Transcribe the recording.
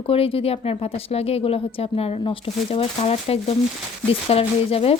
করে যদি আপনার বাতাস লাগে এগুলো হচ্ছে আপনার নষ্ট হয়ে যাবে, কালারটা একদম ডিসকালার হয়ে যাবে।